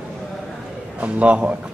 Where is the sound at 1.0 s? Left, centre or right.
Right.